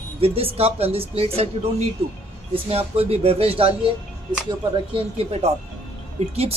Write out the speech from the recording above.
With this cup and this plate set you don't need to. इसमें आप कोई भी बेवरेज डालिए, इसके ऊपर रखिए and keep it on. It keeps.